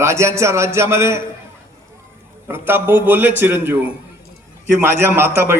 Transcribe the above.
राजांच्या राज्यामध्ये प्रताप भाऊ बोलले चिरंजीव की माझ्या माता.